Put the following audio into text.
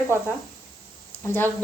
কথা। যা।